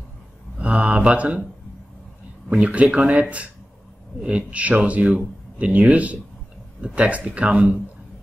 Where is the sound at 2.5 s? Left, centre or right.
Right.